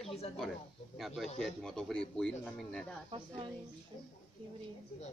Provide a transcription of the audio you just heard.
Ωραία. Για να το έχει έτοιμο, το βρει που είναι, να μην είναι. Послание к евреям.